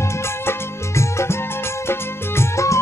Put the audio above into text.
(no speech)